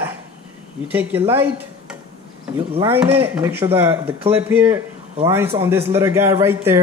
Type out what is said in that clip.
You take your light, you line it, make sure that the clip here lines on this little guy right there.